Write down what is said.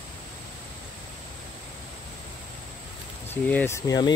Así es, mis amigos.